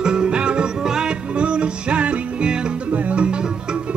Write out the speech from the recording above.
Now a bright moon is shining in the valley.